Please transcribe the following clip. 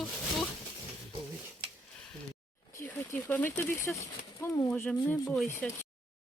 Тихо, тихо, ми тобі зараз поможемо, не бойся.